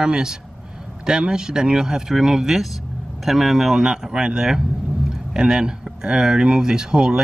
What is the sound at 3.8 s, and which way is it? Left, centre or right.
Speech, centre.